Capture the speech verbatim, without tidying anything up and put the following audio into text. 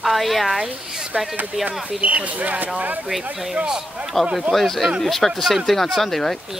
Uh, yeah, I expected to be undefeated because we had all great players. All great players, and you expect the same thing on Sunday, right? Yeah.